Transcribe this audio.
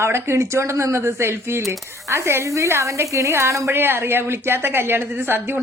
അവിടെ കിണിച്ചോണ്ട് നിന്നത് സെൽഫിയിൽ. ആ സെൽഫിയിൽ അവന്റെ കിണി കാണുമ്പോഴേ അറിയാം വിളിക്കാത്ത കല്യാണത്തിന് സദ്യ.